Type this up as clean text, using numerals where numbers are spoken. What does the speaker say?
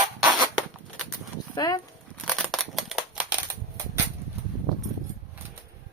Все.